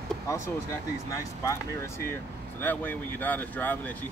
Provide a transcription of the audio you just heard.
Also, it's got these nice spot mirrors here, so that way when your daughter's driving and she